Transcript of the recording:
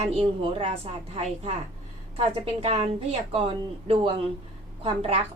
อิงโหราศาสตร์ไทยค่ะ ค่ะจะเป็นการพยากรณ์ดวงความรัก